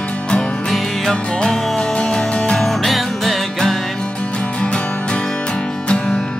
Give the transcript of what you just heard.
Only a pawn in their game.